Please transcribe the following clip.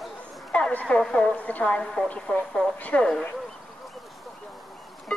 That was 4 faults, the time 44.42.